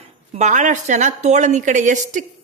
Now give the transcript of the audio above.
ಬಹಳಷ್ಟು ಜನ ತೋಳನ್ ಈ ಕಡೆ ಎಷ್ಟು